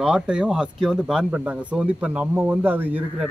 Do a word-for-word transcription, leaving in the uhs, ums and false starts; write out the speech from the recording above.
ராட்டையும் ஹஸ்கியும் வந்து பேன் பண்ணிட்டாங்க. ஸோ வந்து இப்போ நம்ம வந்து அது இருக்கிற.